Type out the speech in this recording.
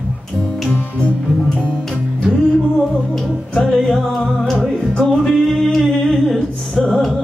Дыму кальяной клубится.